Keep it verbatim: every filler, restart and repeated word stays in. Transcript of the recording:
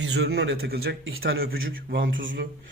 Vizörün oraya takılacak. İki tane öpücük, vantuzlu.